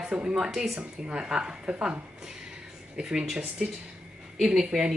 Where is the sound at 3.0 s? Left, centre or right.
Centre.